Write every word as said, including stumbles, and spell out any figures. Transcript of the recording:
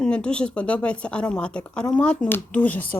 Не дуже сподобається ароматик. Аромат, ну, дуже солодкий.